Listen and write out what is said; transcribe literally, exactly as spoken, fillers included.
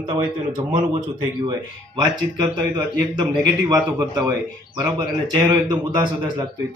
હોય તો એનું જમવાનું ઓછું થઈ ગયું હોય, વાતચીત કરતા હોય તો એકદમ નેગેટિવ વાતો કરતા હોય, બરાબર, અને ચહેરો એકદમ ઉદાસ ઉદાસ લાગતો હોય.